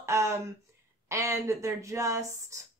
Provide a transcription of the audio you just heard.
And they're just